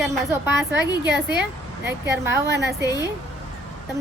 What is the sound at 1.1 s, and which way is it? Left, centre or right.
Speech, right.